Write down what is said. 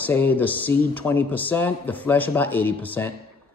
Say the seed 20%, the flesh about 80%.